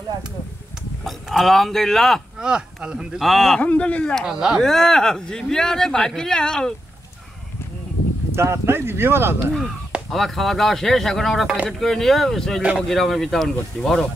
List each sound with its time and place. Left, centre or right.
1.0 s speech: centre
2.3 s speech: centre
3.2 s speech: centre
3.6 s speech: centre
4.2 s speech: centre
4.6 s speech: centre
8.4 s speech: right
10.1 s speech: centre